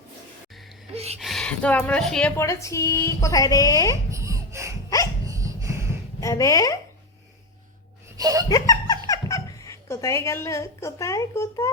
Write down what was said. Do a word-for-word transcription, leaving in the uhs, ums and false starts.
তো আমরা শুয়ে পড়েছি। কোথায় রে? এই, আরে কোথায় গেল? কোথায় কোথায়?